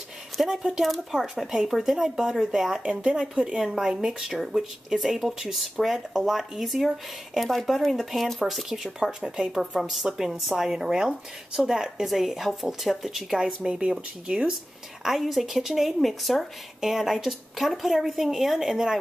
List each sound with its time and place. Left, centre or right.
0.4 s speech: centre
10.0 s speech: centre
13.4 s speech: centre
15.0 s speech: centre
16.0 s speech: centre
16.8 s speech: centre